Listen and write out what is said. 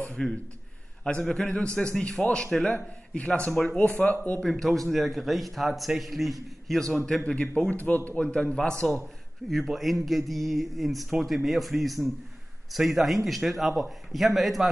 Erfüllt. Also wir können uns das nicht vorstellen. Ich lasse mal offen, ob im Tausendjährigen Reich tatsächlich hier so ein Tempel gebaut wird und dann Wasser über Engedi ins Tote Meer fließen, sei dahingestellt. Aber ich habe mir etwas